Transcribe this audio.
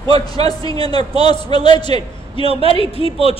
Who are trusting in their false religion. You know, many people